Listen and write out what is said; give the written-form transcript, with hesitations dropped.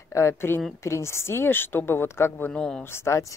перенести, чтобы вот как бы, ну, стать.